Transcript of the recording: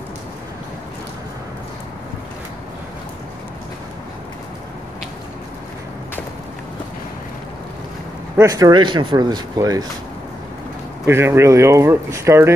Restoration for this place isn't really over started.